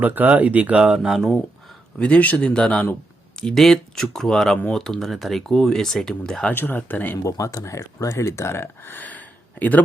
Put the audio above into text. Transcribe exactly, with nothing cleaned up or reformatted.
ಮೂಲಕ ಇದೀಗ ನಾನು ವಿದೇಶದಿಂದ ನಾನು ಇದೇ ಶುಕ್ರವಾರ ಮೂವತ್ತೊಂದನೇ ತಾರೀಕು S I T ಮುಂದೆ ಹಾಜರಾಗ್ತೇನೆ ಎಂಬ ಮಾತನ್ನು ಕೂಡ ಹೇಳಿದ್ದಾರೆ. ಇದರ.